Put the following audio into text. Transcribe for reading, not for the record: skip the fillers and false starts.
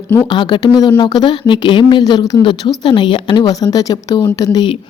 నువ్వు ఆ గట్టు మీద ఉన్నావు కదా, నీకు ఏం మేలు జరుగుతుందో చూస్తానయ్యా అని వసంత చెప్తూ ఉంటుంది.